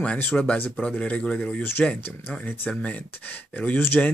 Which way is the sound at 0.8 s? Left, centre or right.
Left.